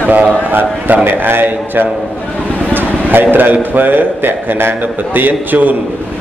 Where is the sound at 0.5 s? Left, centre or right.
Right.